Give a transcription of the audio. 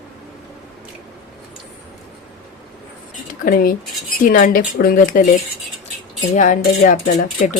या ठिकाणी मी 3 अंडे फोडून घेतलेले आहेत. हे अंडे जे आपल्याला फेटून.